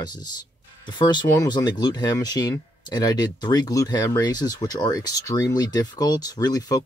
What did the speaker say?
The first one was on the glute ham machine, and I did 3 glute ham raises, which are extremely difficult. Really focus.